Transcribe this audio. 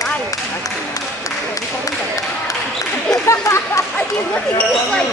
I keep looking, it's like.